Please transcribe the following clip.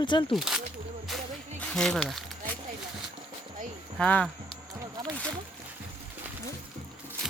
चल तू. हे बघा. हा.